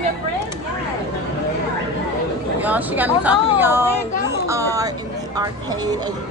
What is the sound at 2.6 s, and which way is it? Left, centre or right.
A woman's voice, centre.